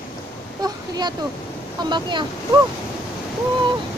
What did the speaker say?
Tuh, lihat tuh ombaknya.